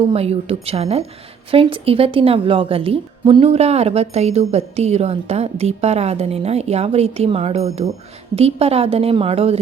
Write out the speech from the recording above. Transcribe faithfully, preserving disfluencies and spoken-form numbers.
My YouTube channel. Friends, ಇವತ್ತಿನ ವ್ಲಾಗಲ್ಲಿ ಮುನ್ನೂರ ಅರವತ್ತೈದು ಬತ್ತಿ ಇರುವಂಥ ದೀಪಾರಾಧನೆನ ಯಾವ ರೀತಿ ಮಾಡೋದು, ದೀಪಾರಾಧನೆ ಮಾಡೋದ್ರಿಂದ.